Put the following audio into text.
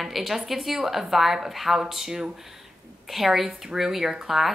And it just gives you a vibe of how to carry through your class.